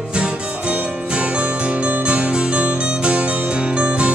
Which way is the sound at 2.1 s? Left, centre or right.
Right.